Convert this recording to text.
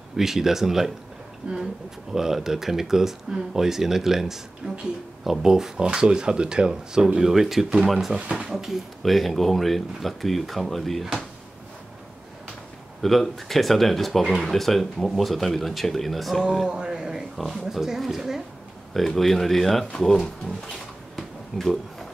Which he doesn't like, the chemicals, or his inner glands. Or both. So it's hard to tell. So you wait till 2 months. Okay. Where you can go home already. Luckily you come early. Because cats seldom have this problem. That's why most of the time we don't check the inner sac. Oh, alright. Oh, masuk sayang, masuk sayang. Okay, go in already, huh? Go home. Good.